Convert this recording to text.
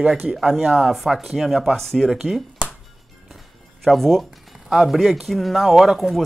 Pegar aqui a minha faquinha, minha parceira aqui. Já vou abrir aqui na hora com